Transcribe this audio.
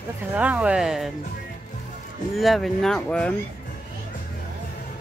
Look at that one. Loving that one.